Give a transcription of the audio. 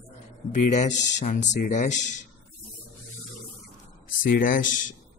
B dash and C dash, C dash.